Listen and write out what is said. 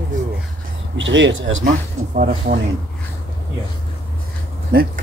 Ich drehe jetzt erstmal und fahre da vorne hin. Hier. Ne?